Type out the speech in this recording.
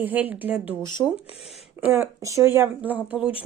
Гель для душу, що я благополучно.